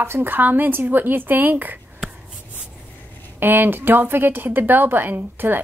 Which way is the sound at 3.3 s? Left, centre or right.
Right.